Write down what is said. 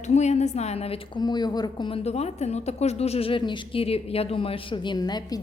Тому я не знаю навіть, кому його рекомендувати. Ну, також дуже жирній шкірі, я думаю, що він не підійде.